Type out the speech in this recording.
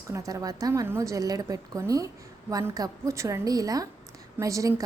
తర్వాత మనము జల్లెడ పెట్టుకొని 1 కప్పు చూడండి ఇలా మెజరింగ్.